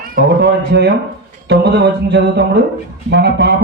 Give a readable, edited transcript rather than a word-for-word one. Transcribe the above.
1వ అధ్యాయం 9వ వచనం చదువుతాముడు. మన పాప.